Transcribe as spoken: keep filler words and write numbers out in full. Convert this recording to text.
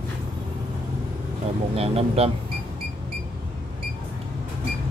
Rồi một nghìn năm trăm.